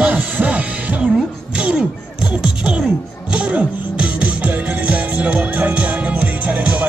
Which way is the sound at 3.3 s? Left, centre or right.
Right.